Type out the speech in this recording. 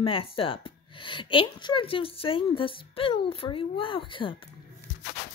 Mess up. Introducing the Spittle-Free Wow Cup.